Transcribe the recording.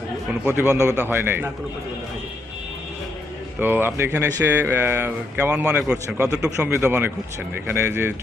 কোনো প্রতিবন্ধকতা হয় নাই? না, কোনো প্রতিবন্ধক হয়নি। তো আপনি এখানে এসে কেমন মনে করছেন, কতটুকু সমৃদ্ধ মনে করছেন এখানে যে?